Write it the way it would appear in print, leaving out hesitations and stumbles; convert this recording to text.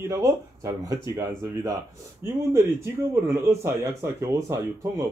일하고 잘 맞지가 않습니다. 이분들이 직업으로는 의사, 약사, 교사, 유통업,